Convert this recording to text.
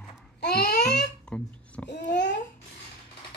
Comme ça.